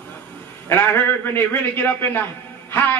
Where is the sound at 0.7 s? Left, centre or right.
Left.